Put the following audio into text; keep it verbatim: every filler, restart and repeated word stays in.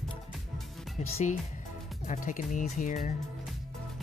You see, I've taken these here.